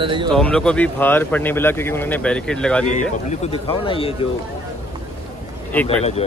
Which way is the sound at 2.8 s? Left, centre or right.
Left.